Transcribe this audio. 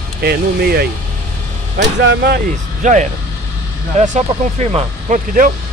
É, no meio aí. Vai desarmar isso, já era. Já. Era só pra confirmar. Quanto que deu?